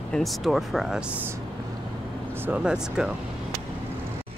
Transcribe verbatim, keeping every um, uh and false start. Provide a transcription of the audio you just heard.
in store for us. So let's go.